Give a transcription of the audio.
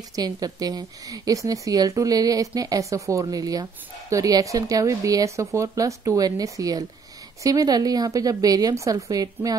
Exchange करते हैं। इसने Cl2 ले लिया, इसने SO4 ले लिया, तो रिएक्शन क्या हुई, BSO4 plus 2NaCl। Similarly यहाँ पे जब बेरियम सल्फेट में